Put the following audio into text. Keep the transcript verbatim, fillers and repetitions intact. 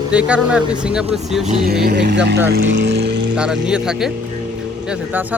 তো এই কারণে আর কি সিঙ্গাপুরের সিওসি এই এক্সামটা আর কি তারা নিয়ে থাকে, ঠিক আছে। তাছাড়া।